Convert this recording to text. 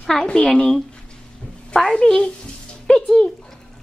Hi, Benny. Barbie. Bitchy.